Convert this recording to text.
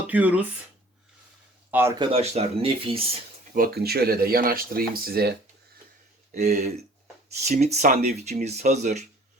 Kapatıyoruz. Arkadaşlar nefis. Bakın şöyle de yanaştırayım size. Simit sandviçimiz hazır.